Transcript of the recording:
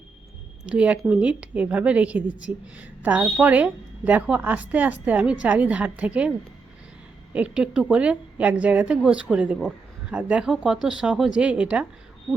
2-1 minute এভাবে রেখে দিচ্ছি। তারপরে দেখো আস্তে আস্তে আমি চারিধার থেকে একটু একটু করে এক জায়গাতে গোছ করে দেব। আর দেখো কত সহজে এটা।